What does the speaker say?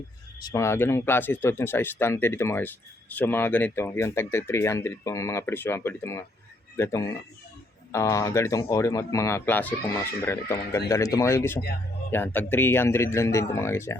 Sa mga ganong klase ito, itong sa estante dito mga guys. So mga ganito, yung tag 300 po ang mga presyohan po dito mga ganitong ori at mga klase pong mga sombrero. Ito, ang ganda rin ito mga guys. Oh. Yan, tag 300 lang din ito mga guys. Yan.